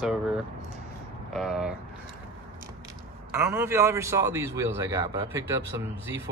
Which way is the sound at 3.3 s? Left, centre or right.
Centre.